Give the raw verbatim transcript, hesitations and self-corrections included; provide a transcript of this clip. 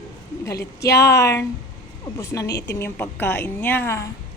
Galit yarn. Ubos na ni Itim yung pagkain niya.